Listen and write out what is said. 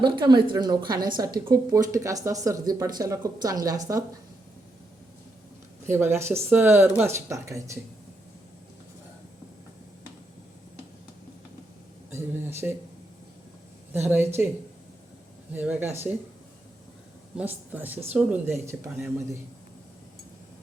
बरं का मैत्रिणींनो, खाण्यासाठी खूप पौष्टिक असतात, सर्दी पडशाला खूप चांगले असतात. हे बघा, असे सर्व असे टाकायचे. हे असे धरायचे, हे बघा असे मस्त असे सोडून द्यायचे पाण्यामध्ये.